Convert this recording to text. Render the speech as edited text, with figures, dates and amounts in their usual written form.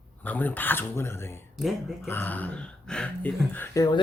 나머지는 다 좋은 거네요, 원장님. 네, 괜찮아요. 예, 원장님.